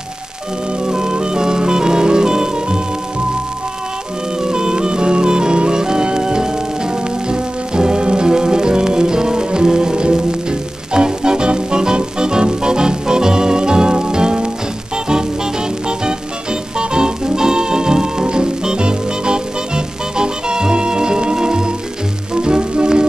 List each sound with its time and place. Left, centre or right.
0.8 s music: right
4.4 s music: right
16.7 s music: right